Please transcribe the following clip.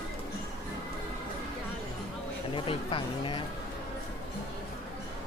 อันนี้ไปอีกฝั่งหนึงนะครับ